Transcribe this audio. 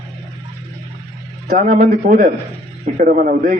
చాలా మంది కోరారు ఇక్కడ మన ఉదయ.